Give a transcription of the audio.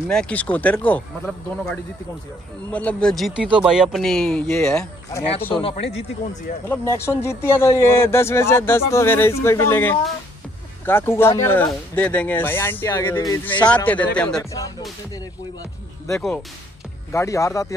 मैं किसको, तेरे को? मतलब दोनों गाड़ी जीती कौन सी है? मतलब जीती तो भाई अपनी ये है। अरे तो दोनों अपनी जीती कौन सी है? मतलब नेक्सॉन जीती है तो ये 10 में से 10 तो मेरे इसको ही मिलेंगे। काकू को हम दे देंगे भाई, आंटी आगे थी बीच में, 7 दे देते हैं हम। कोई बात नहीं। देखो गाड़ी हार जाती है।